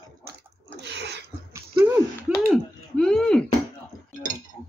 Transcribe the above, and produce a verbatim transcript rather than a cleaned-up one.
うん、うん、うん。